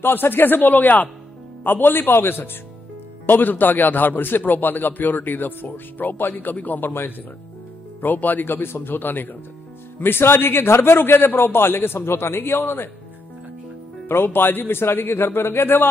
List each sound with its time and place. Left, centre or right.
0.0 s a man's voice: left
6.9 s a man's voice: left
8.0 s a man's voice: left
14.0 s a man's voice: left